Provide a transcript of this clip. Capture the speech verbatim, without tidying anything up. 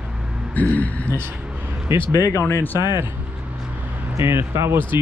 it's, it's big on the inside, and if I was to